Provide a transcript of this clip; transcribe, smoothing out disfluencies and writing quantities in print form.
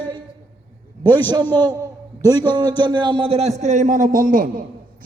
বৈষম্য দূরীকরণের জন্য আমাদের আজকের এই মানববন্ধন।